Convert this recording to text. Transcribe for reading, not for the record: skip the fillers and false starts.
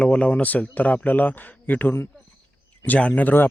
ओलावा नसेल तर आपल्याला इथून जे अन्नद्रव्य.